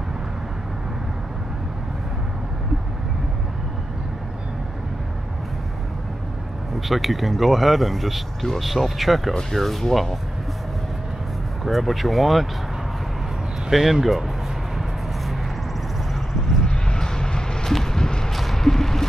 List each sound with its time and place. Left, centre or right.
6.9 s speech: centre
11.6 s speech: centre
13.7 s speech: centre
16.6 s vehicle: centre
17.7 s a sound: centre
18.3 s a sound: centre